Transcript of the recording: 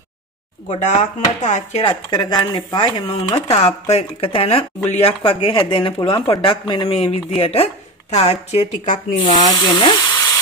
ගොඩාක්ම තාච්චිය රත් කරගන්න එපා. එහෙම වුණොත් තාප්ප එක තැන ගුලියක් වගේ හැදෙන්න පුළුවන්. පොඩ්ඩක් මෙන්න මේ විදියට තාච්චිය ටිකක් නිවාගෙන.